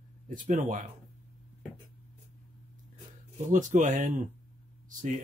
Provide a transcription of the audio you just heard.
It's been a while. But let's go ahead and see.